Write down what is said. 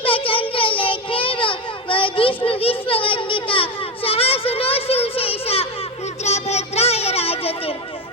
चंद्रलेखेव वधिष्णु विश्ववंदिता शहासनो शिवशेषा मुद्रा भद्राय राजते.